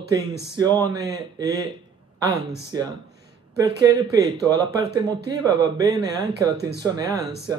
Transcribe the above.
Tensione e ansia, perché, ripeto, alla parte emotiva va bene anche la tensione e ansia.